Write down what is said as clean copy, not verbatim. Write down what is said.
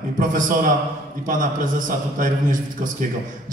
I profesora, i pana prezesa tutaj również Witkowskiego.